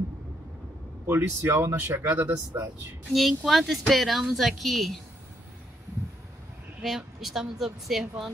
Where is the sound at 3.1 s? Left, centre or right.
Centre.